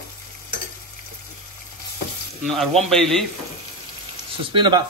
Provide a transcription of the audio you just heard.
I'm going to add one bay leaf. So it's been about